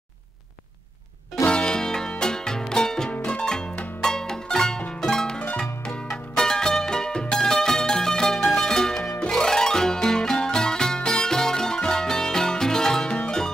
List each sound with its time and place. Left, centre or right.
1.4 s music: left
5.0 s harp: centre
6.3 s music: centre